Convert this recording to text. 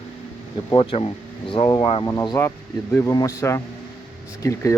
І потім заливаємо назад і дивимося, скільки.